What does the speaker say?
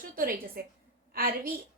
તો રહી જશે. આરવી.